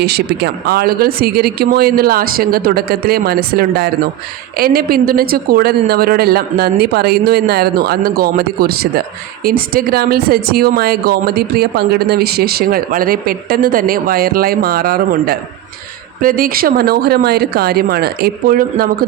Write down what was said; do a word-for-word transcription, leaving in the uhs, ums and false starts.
വിശേഷിപ്പിക്കാം. ആളുകൾ സ്വീകരിക്കുമോ എന്നുള്ള ആശങ്ക തുടക്കത്തിലേ മനസ്സിലുണ്ടായിരുന്നു. എന്നെ പിന്തുണച്ച് കൂടെ നിന്നവരോടെല്ലാം നന്ദി പറയുന്നുവെന്നായിരുന്നു അന്ന് ഗോമതി കുറിച്ചത്. ഇൻസ്റ്റഗ്രാമിൽ സജീവമായ ഗോമതി പ്രിയ പങ്കിടുന്ന വിശേഷങ്ങൾ വളരെ പെട്ടെന്ന് തന്നെ വൈറലായി മാറാറുമുണ്ട്. പ്രതീക്ഷ മനോഹരമായൊരു കാര്യമാണ്. എപ്പോഴും നമുക്ക്.